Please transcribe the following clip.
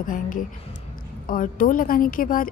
लगाएंगे और टो लगाने के बाद।